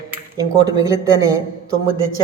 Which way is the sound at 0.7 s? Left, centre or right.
Centre.